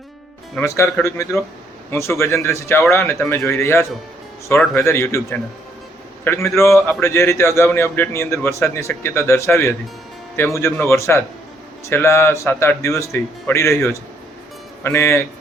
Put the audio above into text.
નમસ્કાર ખેડૂત મિત્રો, હું છું ગજેન્દ્રસિંહ ચાવડા અને તમે જોઈ રહ્યા છો સોરઠ weather YouTube channel. ખેડૂત મિત્રો, આપણે જે રીતે અગાઉની અપડેટની અંદર વરસાદની શક્યતા દર્શાવી હતી તે મુજબનો વરસાદ છેલ્લા 7-8 દિવસથી પડી રહ્યો છે અને